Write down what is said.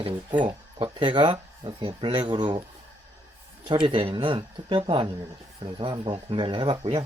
되어 있고 겉에가 이렇게 블랙으로 처리되어 있는 특별판입니다. 그래서 한번 구매를 해봤고요.